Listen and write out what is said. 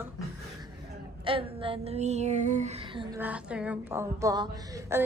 And then the mirror and the bathroom, blah, blah, blah. And